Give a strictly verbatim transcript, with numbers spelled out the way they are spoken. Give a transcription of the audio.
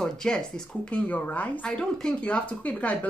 Suggest is cooking your rice. I don't think you have to cook it because I